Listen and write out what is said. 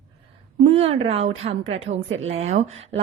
เมื่อเราทำกระทงเสร็จแล้ว